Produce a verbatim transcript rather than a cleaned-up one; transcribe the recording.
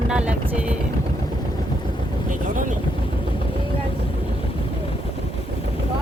ঠান্ডা লাগছে।